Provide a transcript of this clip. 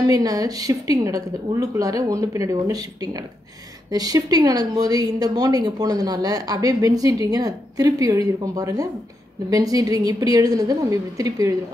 என்ன ஷிஃப்டிங் நடக்குது, உள்ளுக்குள்ளார ஒன்று பின்னாடி ஒன்று ஷிஃப்டிங் நடக்குது. இந்த ஷிஃப்டிங் நடக்கும்போது இந்த பாண்ட் இங்கே போனதுனால அப்படியே பென்சீன் ரிங்கை நான் திருப்பி எழுதியிருக்கோம் பாருங்கள். இந்த பென்சீன் ரிங் இப்படி எழுதுனது நம்ம இப்படி திருப்பி எழுதுறோம்.